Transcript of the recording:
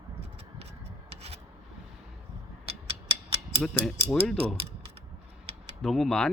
이것도 오일도 너무 많이.